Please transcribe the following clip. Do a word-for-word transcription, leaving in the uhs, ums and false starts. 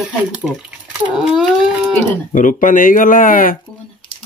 ରୂପା ନେଇଗଲା।